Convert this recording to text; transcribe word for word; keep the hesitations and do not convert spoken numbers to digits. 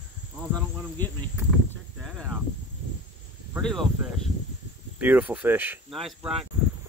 As long as I don't let them get me. Check that out. Pretty little fish. Beautiful fish. Nice bright.